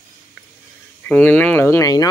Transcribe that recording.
Thằng năng lượng này nó.